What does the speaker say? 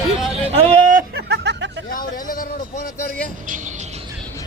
ಅವ್ರು ಎಲ್ಲದಾರ ನೋಡು, ಫೋನ್ ಹತ್ತವ್ರಿಗೆ.